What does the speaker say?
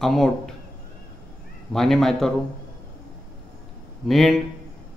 अमोट माने मायतोरुन। नेंड।